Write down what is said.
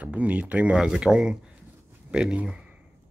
Bonito, hein, mano? Isso aqui é um pelinho.